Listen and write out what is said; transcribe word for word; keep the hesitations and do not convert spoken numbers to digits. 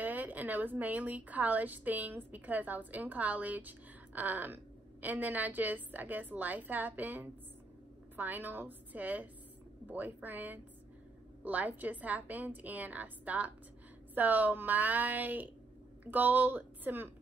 And it was mainly college things because I was in college. Um, and then I just, I guess life happens. Finals, tests, boyfriends. Life just happened and I stopped. So my goal to